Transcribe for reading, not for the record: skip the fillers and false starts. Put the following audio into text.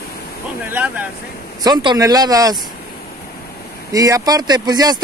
Toneladas, ¿eh? Son toneladas. Y aparte, pues ya está.